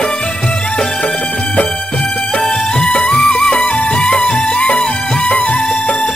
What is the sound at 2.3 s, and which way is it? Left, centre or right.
Music, left.